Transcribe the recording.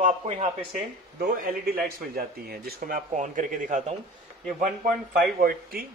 तो आपको यहाँ पे सेम दो LED lights मिल जाती हैं, जिसको मैं आपको ऑन करके दिखाता हूँ। ये 1.5 वाट की।